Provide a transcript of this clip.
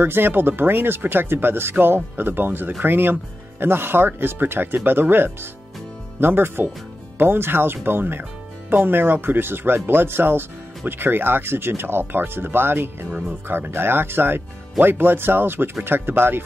For example, the brain is protected by the skull, or the bones of the cranium, and the heart is protected by the ribs. Number 4. Bones house bone marrow. Bone marrow produces red blood cells, which carry oxygen to all parts of the body and remove carbon dioxide. White blood cells, which protect the body.